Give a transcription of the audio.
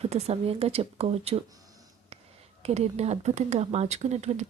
అద్భుత సమయంగా చెప్పుకోవచ్చు. కెరీర్ని అద్భుతంగా మార్చుకున్నటువంటి.